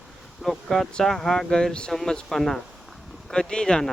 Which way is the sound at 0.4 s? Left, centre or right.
Centre.